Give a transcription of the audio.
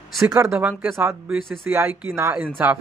शिखर धवन के साथ बीसीसीआई की नाइंसाफी।